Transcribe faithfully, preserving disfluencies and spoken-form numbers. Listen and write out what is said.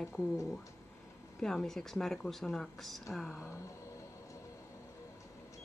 Kuu peamiseks märgusõnaks äh,